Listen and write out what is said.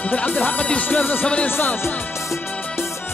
مثل عبد الحق الدين شباب نصب الإنصاف.